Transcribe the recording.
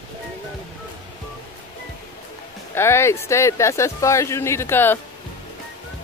All right, stay. That's as far as you need to go.